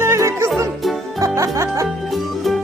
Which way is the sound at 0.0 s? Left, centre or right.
Right.